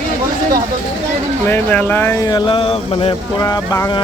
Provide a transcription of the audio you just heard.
এই মেলায় হলো মানে পুরা বাঙালি।